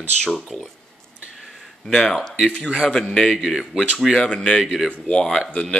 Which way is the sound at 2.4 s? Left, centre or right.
Centre.